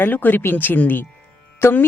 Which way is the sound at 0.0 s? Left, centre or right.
Left.